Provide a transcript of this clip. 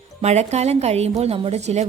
മഴക്കാലം കഴിയുമ്പോൾ നമ്മുടെ ചില